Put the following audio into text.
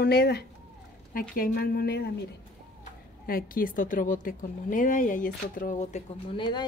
Moneda. Aquí hay más moneda, miren. Aquí está otro bote con moneda y ahí está otro bote con moneda.